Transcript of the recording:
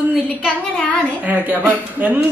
ഇല്ല, അങ്ങനെയാണ്. ഓക്കെ, അപ്പൊ.